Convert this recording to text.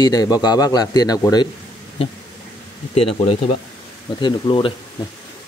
Để báo cáo bác là tiền nào của đấy nhé. Tiền nào của đấy thôi bác. Mà thêm được lô đây này.